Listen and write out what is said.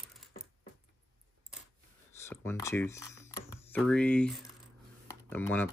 So 1, 2, 3, then one up.